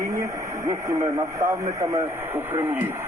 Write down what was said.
З їхніми наставниками у Кремлі.